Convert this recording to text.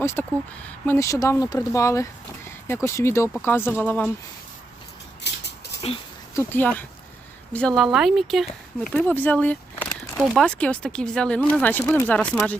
Ось таку ми нещодавно придбали. Якось у відео показувала вам. Тут я взяла лаймики, ми пиво взяли, ковбаски ось такі взяли. Ну, не знаю, чи будемо зараз смажити.